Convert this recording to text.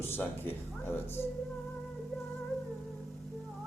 Sanki. Evet.